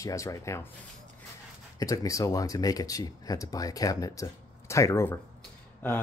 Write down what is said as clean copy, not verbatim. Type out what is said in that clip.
She has right now. It took me so long to make it, she had to buy a cabinet to tide her over.